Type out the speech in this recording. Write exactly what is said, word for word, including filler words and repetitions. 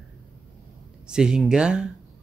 Sehingga